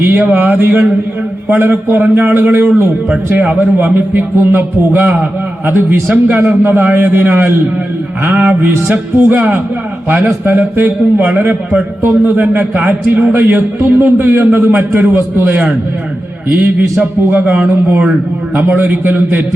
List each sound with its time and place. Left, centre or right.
0.0 s a man's voice: right
17.0 s a man's voice: right